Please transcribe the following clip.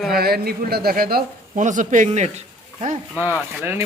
হ্যাঁ, এর নিপুলটা দেখায় দাও, মনে হচ্ছে প্রেগনেন্ট। হ্যাঁ। মাশাআল্লাহ।